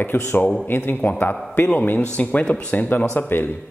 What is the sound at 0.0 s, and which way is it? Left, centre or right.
Speech, left.